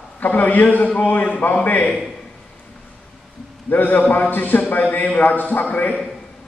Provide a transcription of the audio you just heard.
A couple of years ago in Bombay, there was a politician by name Raj Thackeray.